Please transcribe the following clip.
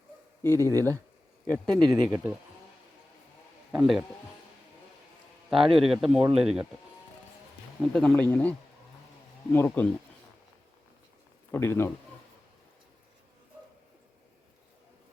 ഈ രീതിയിൽ 8ന്റെ രീതിയിൽ കെട്ടുക. രണ്ട് കെട്ട്, താഴെ ഒരു കെട്ട്, മുകളിലൊരു കെട്ട്. എന്നിട്ട് നമ്മളിങ്ങനെ മുറുക്കുന്നു. അവിടെ ഇരുന്നോളൂ.